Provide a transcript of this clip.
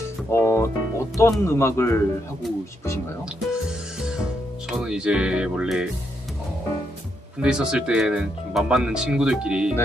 어떤 음악을 하고 싶으신가요? 저는 이제 원래 군대 있었을 때는 좀 맘 맞는 친구들끼리.